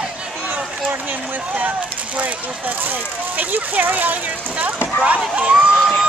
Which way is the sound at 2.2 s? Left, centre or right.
Right.